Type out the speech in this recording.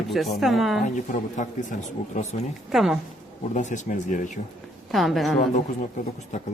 Yapacağız. Tamam. Butonuna hangi probu taktıysanız ultrasonik Tamam. buradan seçmeniz gerekiyor. Tamam, ben Şu an anladım. 9.9 takılı.